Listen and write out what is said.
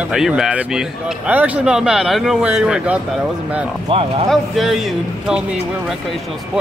Are you mad at me? I'm actually not mad. I don't know where anyone got that. I wasn't mad. Why? How dare you tell me we're recreational sport?